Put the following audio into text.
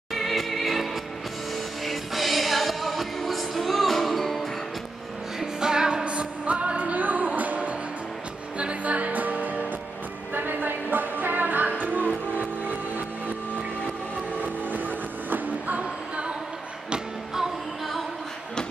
He said that we was through. He found somebody new. Let me think, what can I do? Oh no, oh no.